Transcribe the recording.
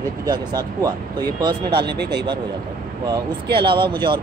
ऋतुजा के साथ हुआ। तो ये पर्स में डालने पे कई बार हो जाता है। उसके अलावा मुझे और।